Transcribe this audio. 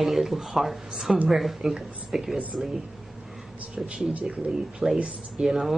Little heart somewhere inconspicuously, strategically placed, you know.